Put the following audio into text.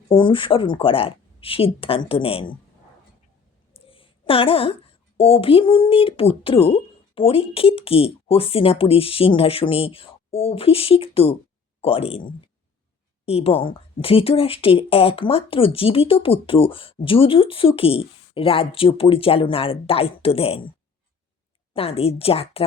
অনুসরণ করার সিদ্ধান্ত নেন। তাঁরা অভিমন্যুর পুত্র পরীক্ষিতকে হস্তিনাপুরের সিংহাসনে অভিষিক্ত করেন এবং ধৃতরাষ্ট্রের একমাত্র জীবিত পুত্র যুযুৎসুকে রাজ্য পরিচালনার দায়িত্ব দেন। তাঁদের যাত্রা।